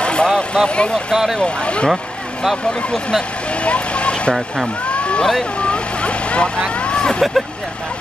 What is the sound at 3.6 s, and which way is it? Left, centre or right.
Vehicle, left.